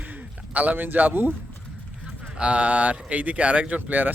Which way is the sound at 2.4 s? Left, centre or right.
Right.